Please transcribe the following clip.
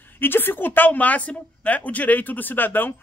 E dificultar ao máximo, né, o direito do cidadão.